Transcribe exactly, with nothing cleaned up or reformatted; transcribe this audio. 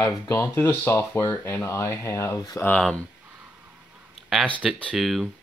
I've gone through the software and I have um, asked it to.